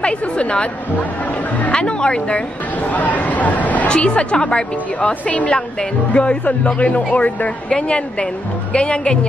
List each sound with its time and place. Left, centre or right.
0.0 s a woman's voice: left
2.9 s speech: left
3.8 s a woman's voice: left